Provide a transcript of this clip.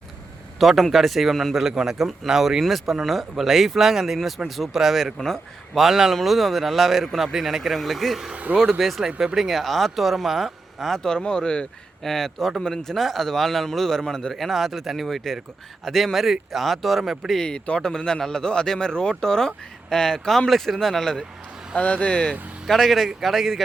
தோட்டம் காடு செய்வோம் நண்பர்களுக்கு வணக்கம். நான் ஒரு இன்வெஸ்ட் பண்ணணும், இப்போ லைஃப் லாங் அந்த இன்வெஸ்ட்மெண்ட் சூப்பராகவே இருக்கணும், வாழ்நாள் முழுவதும் அது நல்லாவே இருக்கணும் அப்படின்னு நினைக்கிறவங்களுக்கு ரோடு பேஸில் இப்போ எப்படிங்க ஆத்தோரமாக ஒரு தோட்டம் இருந்துச்சுன்னா அது வாழ்நாள் முழுவதும் வருமானம் தரும். ஏன்னா ஆற்றுல தண்ணி போயிட்டே இருக்கும். அதே மாதிரி ஆத்தோரம் எப்படி தோட்டம் இருந்தால் நல்லதோ அதே மாதிரி ரோட்டோரம் காம்ப்ளெக்ஸ் இருந்தால் நல்லது. அதாவது கடை இது.